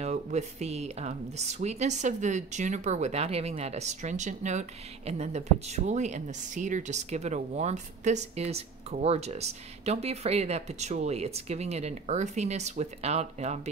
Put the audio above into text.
With the sweetness of the juniper without having that astringent note, and then the patchouli and the cedar just give it a warmth. This is gorgeous. Don't be afraid of that patchouli. It's giving it an earthiness without